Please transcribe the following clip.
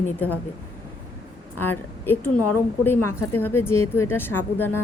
নিতে হবে। আর একটু নরম করেই মাখাতে হবে, যেহেতু এটা সাবুদানা।